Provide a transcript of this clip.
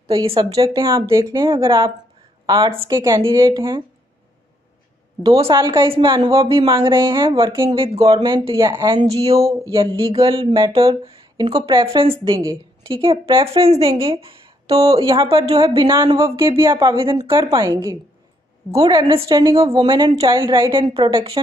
तो ये सब्जेक्ट हैं, आप देख लें अगर आप आर्ट्स के कैंडिडेट हैं। 2 साल का इसमें अनुभव भी मांग रहे हैं, working with government या एनजीओ या लीगल मैटर, इनको प्रेफरेंस देंगे, ठीक है, प्रेफरेंस देंगे। तो यहाँ पर जो है बिना अनुभव के भी आप आवेदन कर पाएंगे। Good understanding of women and child right and protection.